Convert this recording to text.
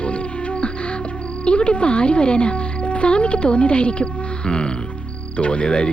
തോന്നി. ഇവിടെ ഇപ്പൊ ആര് വരാനാ? സ്വാമിക്ക് തോന്നിയതായിരിക്കും. തോന്നിയതായിരിക്കും.